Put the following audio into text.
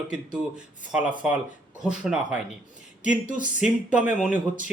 কিন্তু ফলাফল ঘোষণা হয়নি, কিন্তু সিমটমে মনে হচ্ছে।